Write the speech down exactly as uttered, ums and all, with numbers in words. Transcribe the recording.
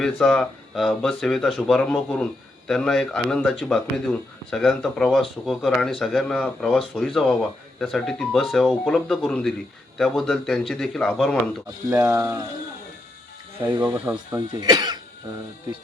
सेवेचा अ, बस सेवेचा शुभारंभ करून त्यांना एक आनंदाची बातमी देऊन सगळ्यांचा प्रवास सुखकर आणि सगळ्यांना प्रवास सोयीचा व्हावा त्यासाठी ती बस सेवा उपलब्ध करून दिली, त्याबद्दल त्यांचे देखील आभार मानतो. आपल्या साईबाबा संस्थांचे अ, तीस.